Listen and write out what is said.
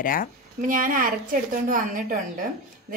അപ്പം ഞാൻ അരച്ചെടുത്തോണ്ട് വന്നിട്ടുണ്ട്.